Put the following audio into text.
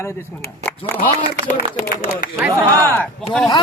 సెలవు తీసుకుంటున్నాను. జోహార్. జోహార్.